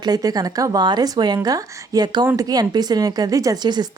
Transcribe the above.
అట్లయితే కనుక వారే స్వయంగా అకౌంట్కి ఎన్పిసిఐ లింక్ అనేది జత చేసి ఇస్తారు.